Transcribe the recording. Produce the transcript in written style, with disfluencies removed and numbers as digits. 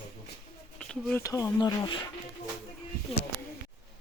Burada böyle tavanlar var.